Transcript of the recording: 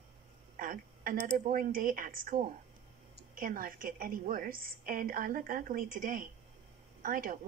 Ugh, another boring day at school. Can life get any worse? And I look ugly today. I don't